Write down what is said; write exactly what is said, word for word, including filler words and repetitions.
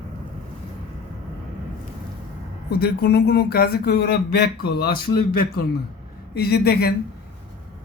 ওদের কোনো কোনো কাজে কই ওরা ব্যাককল, আসলে ব্যাককল না। এই যে দেখেন।